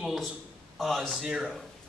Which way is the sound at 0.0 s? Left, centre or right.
Centre.